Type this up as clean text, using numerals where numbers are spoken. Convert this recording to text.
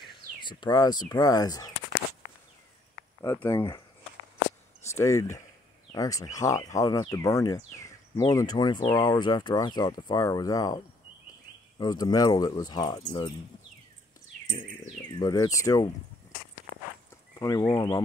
Surprise, surprise. That thing stayed actually hot, hot enough to burn you. More than 24 hours after I thought the fire was out. It was the metal that was hot, but it's still plenty warm.